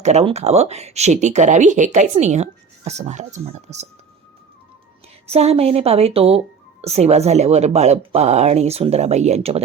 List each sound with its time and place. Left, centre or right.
0.0 s speech: right
5.2 s speech: right